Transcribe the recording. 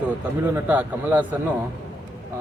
ತಮಿಳು ನಟ ಕಮಲ್ ಹಾಸನ್ನು.